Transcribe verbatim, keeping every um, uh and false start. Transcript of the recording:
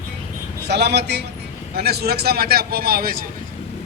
સલામતી અને સુરક્ષા માટે આપવામાં આવે છે.